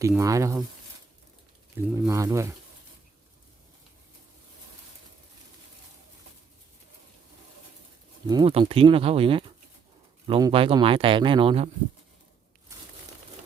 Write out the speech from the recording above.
กิ่งไม้แล้วครับ ดึงไม่มาด้วย โอ้ต้องทิ้งแล้วครับอย่างเงี้ย ลงไปก็หมายแตกแน่นอนครับ